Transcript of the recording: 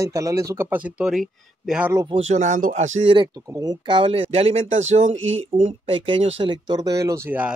Instalarle su capacitor y dejarlo funcionando así directo, con un cable de alimentación y un pequeño selector de velocidad.